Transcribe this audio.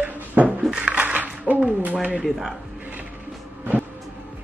Oh, why did I do that?